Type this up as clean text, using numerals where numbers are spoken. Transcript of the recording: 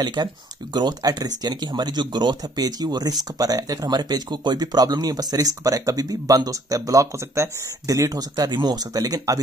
लिखा है growth at risk, यानी कि हमारी जो ग्रोथ है पेज की वो रिस्क पर है। अगर हमारे पेज को कोई भी प्रॉब्लम नहीं है, बस रिस्क पर है, कभी भी बंद हो सकता है, ब्लॉक हो सकता है, डिलीट हो सकता है, रिमूव हो सकता है, लेकिन अभी।